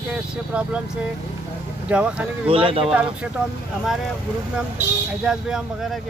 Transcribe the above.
के इससे प्रॉब्लम से दवा खाने की बीमारी के ताल्लुक से तो हम हमारे ग्रुप में हम एजाज भाई हम वगैरह।